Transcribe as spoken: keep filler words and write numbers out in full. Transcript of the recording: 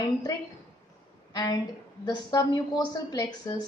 Myenteric and the submucosal plexus.